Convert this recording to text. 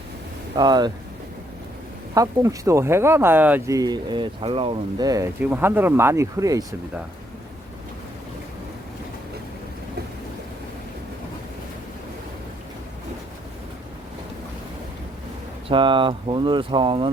아, 학공치도 해가 나야지 잘 나오는데 지금 하늘은 많이 흐려 있습니다. 자, 오늘 상황은